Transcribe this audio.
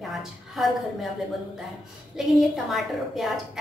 प्याज हर घर में अवेलेबल होता है, लेकिन ये टमाटर और प्याज।